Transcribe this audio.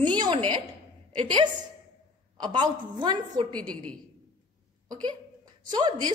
Neonate, it is about 140 degree. Okay, so this